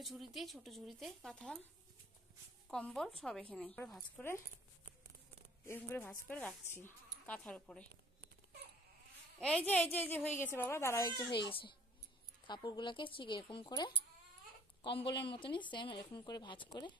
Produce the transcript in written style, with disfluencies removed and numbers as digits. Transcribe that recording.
ঝুড়িতে, ছোট ঝুড়িতে কাঁথা কম্বল সব এখানে ভাঁজ করে এরকম করে ভাঁজ করে রাখছি কাঁথার উপরে। এই যে এই যে এই যে হয়ে গেছে বাবা, দাঁড়া, এই যে হয়ে গেছে। কাপড়গুলোকে ঠিক এরকম করে কম্বলের মতনই সেম এরকম করে ভাঁজ করে।